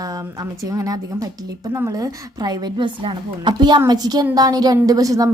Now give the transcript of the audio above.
അമ്മച്ചിക്ക് അങ്ങനെ അധികം പറ്റില്ല. ഇപ്പം നമ്മൾ പ്രൈവറ്റ് ബസ്സിലാണ് പോകുന്നത്. അപ്പോൾ ഈ അമ്മച്ചിക്ക് എന്താണ് ഈ രണ്ട് ബസ്സും തമ്മിൽ